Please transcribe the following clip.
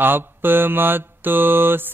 අප්පමත්තෝ.